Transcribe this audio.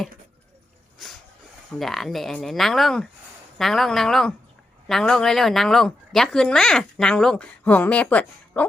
อย่าเนี่ย นั่งลง นั่งลง นั่งลง นั่งลงเร็วๆ นั่งลง อย่าขึ้นมา นั่งลง ห้องแม่เปิด ลง